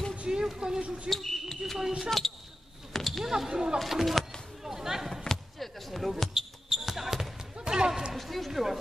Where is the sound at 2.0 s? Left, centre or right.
Centre.